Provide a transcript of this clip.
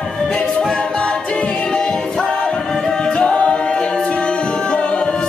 It's where my demons hide. Don't get too close.